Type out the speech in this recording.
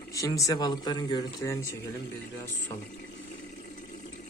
Şimdi size balıkların görüntülerini çekelim. Biz biraz susalım.